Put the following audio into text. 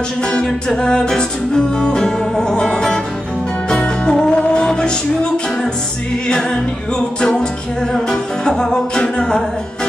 Your daggers too. Oh, but you can't see and you don't care. How can I?